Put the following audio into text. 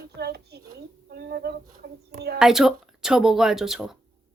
TV 만나도록 하겠습니다. 아니, 저 먹어야죠, 저.